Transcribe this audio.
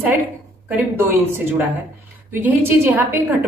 Side करीब 2 inch से जुड़ा है। तो यही चीज यहाँ पे